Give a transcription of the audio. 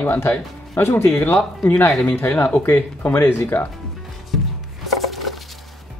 Như bạn thấy. Nói chung thì cái lót như này thì mình thấy là ok, không vấn đề gì cả.